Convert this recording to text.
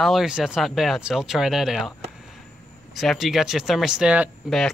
That's not bad, so I'll try that out. So after you got your thermostat back